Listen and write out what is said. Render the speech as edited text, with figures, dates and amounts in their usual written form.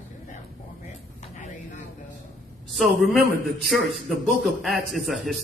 So remember, the church, the book of Acts is a